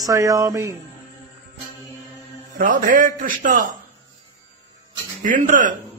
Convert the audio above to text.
சயாமி. ராதே கிருஷ்ணா. இன்று